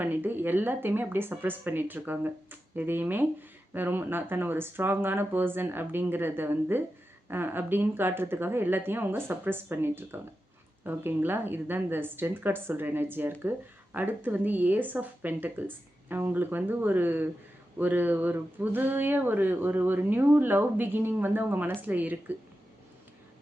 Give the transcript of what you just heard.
பண்ணிவிட்டு எல்லாத்தையுமே அப்படியே சப்ரஸ் பண்ணிகிட்ருக்காங்க. எதையுமே ரொம்ப நான் தன்னை ஒரு ஸ்ட்ராங்கான பர்சன் அப்படிங்கிறத வந்து அப்படின்னு காட்டுறதுக்காக எல்லாத்தையும் அவங்க சப்ரஸ் பண்ணிகிட்ருக்காங்க. ஓகேங்களா? இதுதான் இந்த ஸ்ட்ரென்த் கார்டு சொல்கிற எனர்ஜியாக இருக்குது. அடுத்து வந்து ace of pentacles. அவங்களுக்கு வந்து ஒரு ஒரு ஒரு புதிய ஒரு ஒரு ஒரு new love beginning வந்து அவங்க மனசில் இருக்குது.